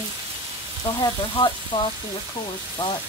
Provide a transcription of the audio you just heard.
They'll have their hot spots and their cooler spots.